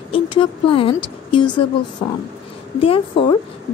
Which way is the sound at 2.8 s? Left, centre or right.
Left.